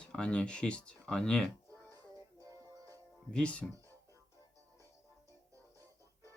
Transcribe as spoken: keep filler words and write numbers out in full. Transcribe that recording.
А ні, шість, а ні. вісім.